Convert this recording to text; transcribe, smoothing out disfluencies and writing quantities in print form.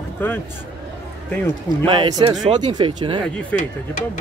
Importante. Tem o punhal. Mas esse é só de enfeite, né? É de enfeite, é de bambu.